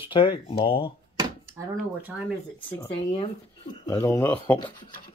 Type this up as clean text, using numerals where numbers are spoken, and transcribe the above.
Take, Ma? I don't know, what time is it, 6 a.m.? I don't know.